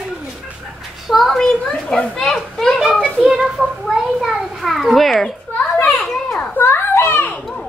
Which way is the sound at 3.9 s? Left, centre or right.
Centre.